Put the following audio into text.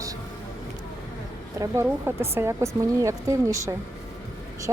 Треба рухатися якось мені активніше.